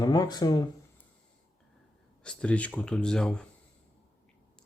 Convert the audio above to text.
На максимум. Стрічку тут взяв.